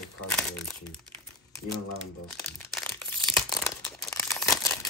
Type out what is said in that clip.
Cards are very cheap. Even Lewandowski.